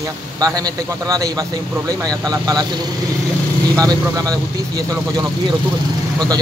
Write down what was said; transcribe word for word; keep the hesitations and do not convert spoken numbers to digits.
Va a arremeter contra la de y va a ser un problema y hasta la Palacio de Justicia y va a haber problemas de justicia y eso es lo que yo no quiero, tú ves, porque yo